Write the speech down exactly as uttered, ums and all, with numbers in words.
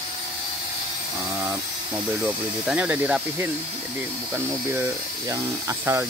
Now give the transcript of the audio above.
Uh, mobil dua puluh jutanya udah dirapihin, jadi bukan mobil yang asal.